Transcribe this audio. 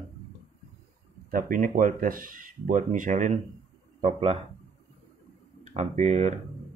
Tapi ini kualitas buat Michelin top lah, hampir.